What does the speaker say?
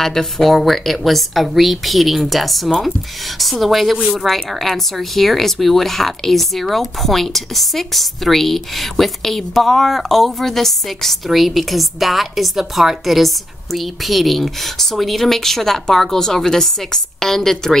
Before where it was a repeating decimal. So the way that we would write our answer here is we would have a 0.63 with a bar over the 6, 3 because that is the part that is repeating. So we need to make sure that bar goes over the 6 and the 3.